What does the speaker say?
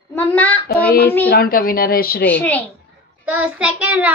मम्मा। तो इस राउंड का विनर है श्रेय। श्रेय। तो सेकंड।